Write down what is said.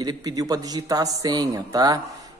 Ele pediu para digitar a senha, tá?